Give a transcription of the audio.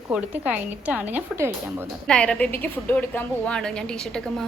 കൊടുത്ത് കഴിഞ്ഞിട്ടാണ് ഞാൻ ഫുഡ് കഴിക്കാൻ പോകുന്നത്. നൈറ ബേബിക്ക് ഫുഡ് കൊടുക്കാൻ പോവാണ്. ഞാൻ ടീഷർട്ടൊക്കെ.